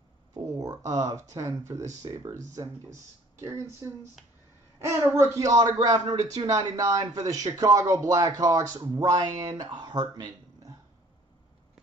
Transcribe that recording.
4 of 10 for the Sabres, Zemgus Girgensons. And a rookie autograph number to 299 for the Chicago Blackhawks, Ryan Hartman.